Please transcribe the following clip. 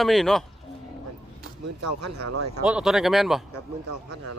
ไม่นี่เนาะ 19,500ครับ โอ้ตัวนั้นก็แม่นบ่ ครับ19,500